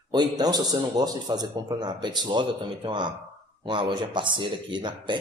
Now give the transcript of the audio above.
Ou então, se você não gosta de fazer compra na Petlove, eu também tenho uma loja parceira aqui na